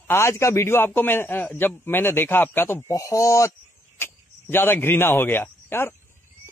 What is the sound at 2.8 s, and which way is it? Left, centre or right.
Speech, left.